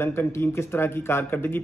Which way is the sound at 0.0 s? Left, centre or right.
Left.